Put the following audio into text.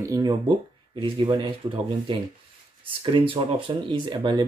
In your book it is given as 2010. Screenshot option is available.